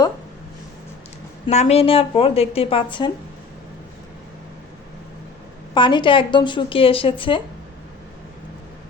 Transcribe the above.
নামিয়ে নেওয়ার পর দেখতেই পাচ্ছেন পানিটা একদম শুকিয়ে এসেছে।